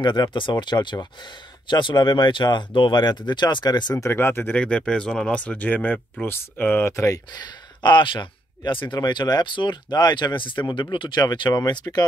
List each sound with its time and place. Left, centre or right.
0.0 s speech: left
4.0 s speech: left
4.6 s speech: centre
6.8 s speech: left
7.3 s speech: left